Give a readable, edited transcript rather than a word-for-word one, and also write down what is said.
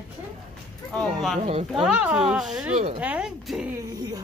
Oh my God, it's empty.